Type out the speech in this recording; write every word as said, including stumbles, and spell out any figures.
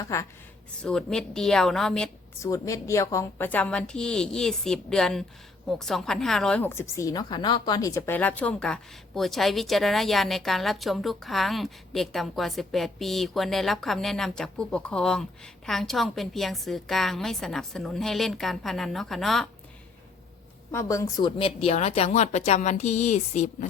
ค่ะ สูตรเม็ดเดียวเนาะเม็ดสูตรเม็ดเดียวของประจำวันที่ ยี่สิบ เดือน หก สองพันห้าร้อยหกสิบสี่ เนาะค่ะเนาะก่อนที่จะไปรับชมกะโปรดใช้วิจารณญาณในการรับชมทุกครั้ง เด็กต่ำกว่า สิบแปด ปี ควรได้รับคำแนะนำจากผู้ปกครอง ทางช่องเป็นเพียงสื่อกลางไม่สนับสนุนให้เล่นการพนันเนาะค่ะเนาะ มาเบิงสูตรเม็ดเดียวเนาะจากงวดประจำวันที่ ยี่สิบเนาะ